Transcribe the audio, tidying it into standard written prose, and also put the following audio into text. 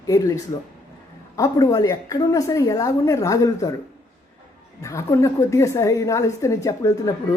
ఎయిర్లైన్స్లో. అప్పుడు వాళ్ళు ఎక్కడున్నా సరే ఎలాగున్నా రాగలుగుతారు. నాకున్న కొద్దిగా ఈ నాలెడ్జ్తో నేను చెప్పగలుగుతున్నప్పుడు.